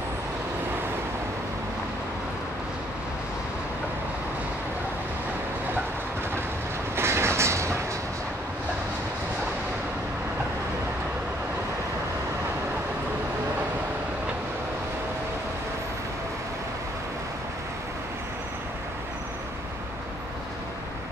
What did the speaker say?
(no speech)